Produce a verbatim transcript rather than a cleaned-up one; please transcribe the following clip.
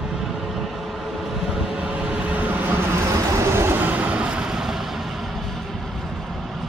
(no speech)